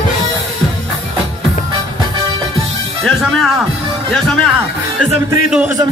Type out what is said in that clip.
يا جماعة يا جماعة، إذا بتريدوا.